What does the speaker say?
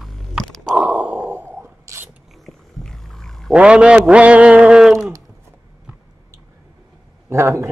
One of one! Now I'm